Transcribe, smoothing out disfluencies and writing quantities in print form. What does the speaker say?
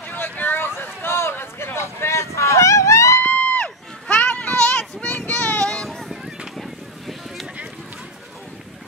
Do it, girls. Let's go. Let's get those bats hot. Hot bats win games.